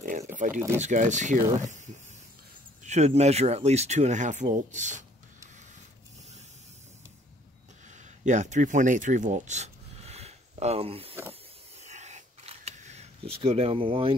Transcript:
And if I do these guys here, should measure at least 2.5 volts. Yeah, 3.83 volts. Just go down the line.